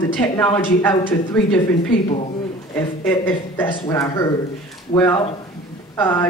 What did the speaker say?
The technology out to three different people, if that's what I heard. Well,